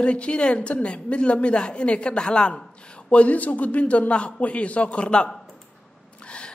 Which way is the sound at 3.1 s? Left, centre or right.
Left.